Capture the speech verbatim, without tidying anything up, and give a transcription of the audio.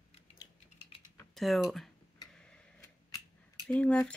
So being left